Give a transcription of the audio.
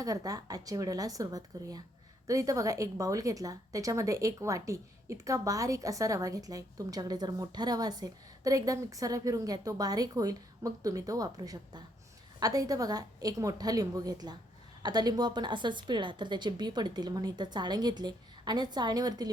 करता आजच्या व्हिडिओला सुरुवात करूया. तर इथं बघा, एक बाऊल घेतला, त्याच्यामध्ये एक वाटी इतका बारीक असा रवा घेतला आहे. तुमच्याकडे जर मोठा रवा असेल तर एकदा मिक्सरला फिरून घ्या, तो बारीक होईल, मग तुम्ही तो वापरू शकता. आता इथं बघा, एक मोठा लिंबू घेतला. आता लिंबू आपण असंच पिळला तर त्याचे बी पडतील म्हणून इथं चाळण घेतले आणि चाळणीवरती.